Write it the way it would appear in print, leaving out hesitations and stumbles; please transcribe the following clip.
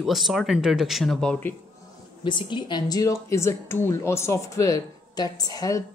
A short introduction about it. Basically, ngrok is a tool or software that's help